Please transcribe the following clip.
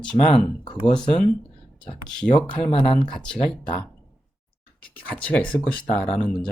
그것은 자, 기억할 만한 가치가 있다. 가치가 있을 것이다 라는 문장.